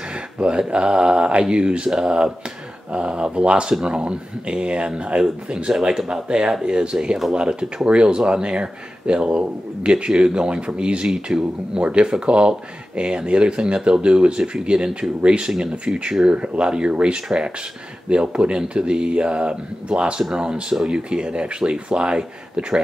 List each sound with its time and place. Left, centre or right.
0.1 s speech: right
1.9 s speech: centre